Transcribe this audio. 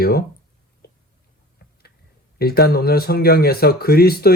일단 오늘 성경에서 그리스도.